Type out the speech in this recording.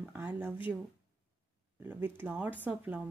I love you with lots of love.